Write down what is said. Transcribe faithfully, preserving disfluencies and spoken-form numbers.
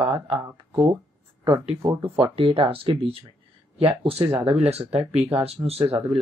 बाद आपको twenty four to forty eight hours के बीच में, या उससे ज़्यादा भी लग सकता है, पीक आवर्स में उससे ज़्यादा भी।